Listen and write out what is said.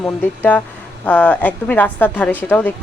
মন্দিরটা একদমই রাস্তার ধারে, সেটাও দেখতে।